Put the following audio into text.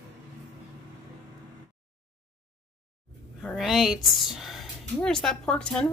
All right, here's that pork